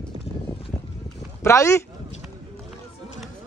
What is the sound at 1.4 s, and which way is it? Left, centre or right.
Speech, centre.